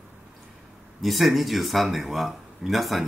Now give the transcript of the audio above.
2023年は皆さんに。